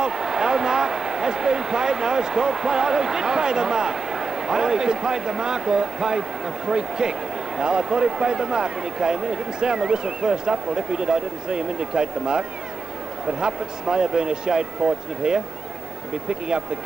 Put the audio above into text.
No mark has been paid. No, it's called play on. He did pay the mark. I don't think he's paid the mark or paid a free kick. No, I thought he paid the mark when he came in. He didn't sound the whistle first up. Well, if he did, I didn't see him indicate the mark. But Huppatz may have been a shade fortunate here to be picking up the